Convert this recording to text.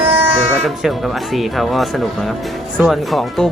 เดี๋ยวก็จะเชื่อมกับอาซีเขาก็สนุกนะครับ ส่วนของตู้